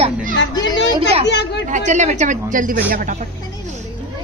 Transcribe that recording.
उठ जा। हाँ, चल बच्चा, जल्दी बैठ जा फटाफट।